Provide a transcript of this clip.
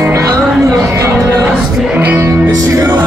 I'm not gonna speak. It's you.